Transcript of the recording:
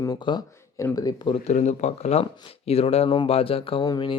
திமுக என்பதை பொறுத்திருந்து பார்க்கலாம். இதனுடனும் பாஜகவும் இணைந்து.